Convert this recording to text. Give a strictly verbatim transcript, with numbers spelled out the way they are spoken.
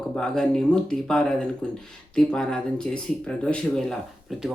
ఒక భాగాన్ని ఏమో దీపారాధనకు దీపారాధన చేసి ప్రదోష వేళ ప్రతి.